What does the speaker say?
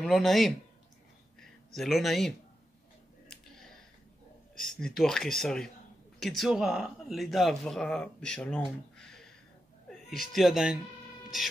לא נעים. זה לא נעים. ניתוח קיסרי. קיצור, הלידה עברה בשלום. אשתי עדיין.